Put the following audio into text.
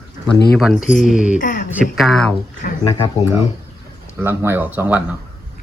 วันนี้วันที่ 19 นะครับผม หลังหวยออก2 วันเนาะ